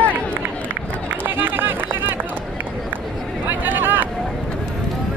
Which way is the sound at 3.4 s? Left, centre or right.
Right.